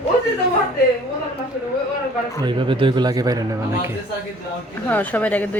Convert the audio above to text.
ওইভাবে দইগুলো আগে বাইরে নেবা নাকি? হ্যাঁ, সবাই আগে।